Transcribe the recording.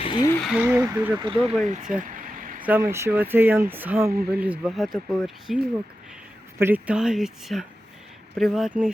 І мені дуже подобається саме, що оцей ансамбль з багатоповерхівок вплітається приватний.